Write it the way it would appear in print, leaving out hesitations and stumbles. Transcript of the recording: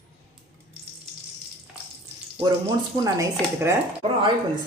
ஒரு 3 ஸ்பூன் நான் நெய் சேர்த்துக்கிறேன். அப்புறம் ஆயில் கொஞ்சம்.